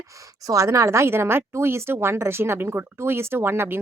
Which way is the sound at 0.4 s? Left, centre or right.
Right.